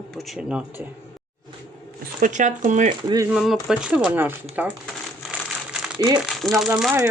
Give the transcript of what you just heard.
Починати. Спочатку ми візьмемо печиво наше, так? І наламаємо.